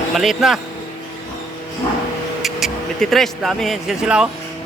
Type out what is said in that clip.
Maliit na. 23, dami. Sila sila oh.